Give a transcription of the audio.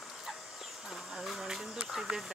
I was wanting to see the.